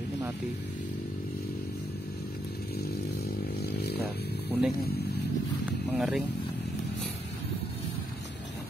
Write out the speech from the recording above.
Ini mati, sudah kuning, mengering.